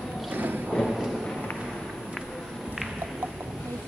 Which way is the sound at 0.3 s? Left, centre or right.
Right.